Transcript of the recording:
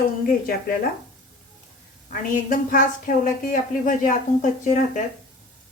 तळून घ्यायचे आपल्याला. आणि एकदम फास्ट ठेवला की आपली भजी आतून कच्चे राहतात.